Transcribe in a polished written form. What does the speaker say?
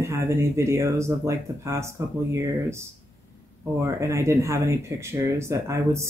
Have any videos of like the past couple years, and I didn't have any pictures, that I would